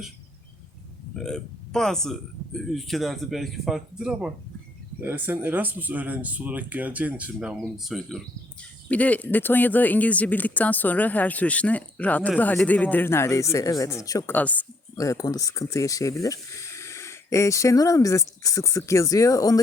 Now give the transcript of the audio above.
Bazı ülkelerde belki farklıdır ama sen Erasmus öğrencisi olarak geleceğin için ben bunu söylüyorum. Bir de Letonya'da İngilizce bildikten sonra her türlü işini rahatlıkla halledebilir Neredeyse tamam, neredeyse. Evet, halledebilirsin, evet. çok az konuda sıkıntı yaşayabilir. Şenur Hanım bize sık sık yazıyor. Onu da